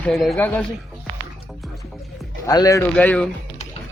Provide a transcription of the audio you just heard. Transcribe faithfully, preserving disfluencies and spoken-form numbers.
Side કા કશી હાલેડું ગાયું.